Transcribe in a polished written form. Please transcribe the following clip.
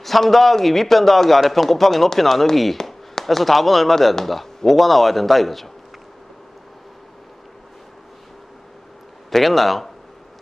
3 더하기 윗변 더하기 아래변 곱하기 높이 나누기 2. 그래서 답은 얼마 돼야 된다? 5가 나와야 된다 이거죠. 되겠나요?